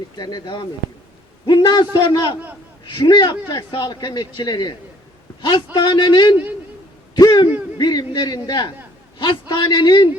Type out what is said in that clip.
Devam ediyor. Bundan sonra şunu yapacak sağlık emekçileri. Hastanenin tüm birimlerinde, hastanenin